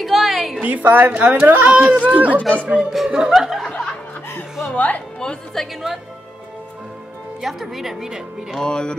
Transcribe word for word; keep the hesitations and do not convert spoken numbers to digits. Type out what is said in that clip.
Going. B five. I mean, ah, stupid Jasper. What? What? What was the second one? You have to read it. Read it. Read it. Oh.